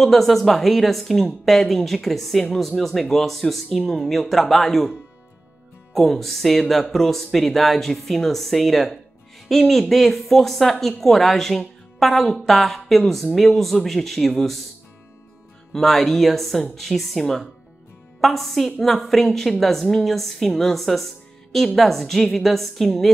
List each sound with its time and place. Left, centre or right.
0.0 s speech: centre
5.9 s speech: centre
15.7 s speech: centre